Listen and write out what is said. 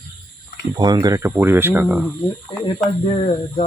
কি ভয়ঙ্কর একটা পরিবেশ কাকা। এ পাশ দিয়ে।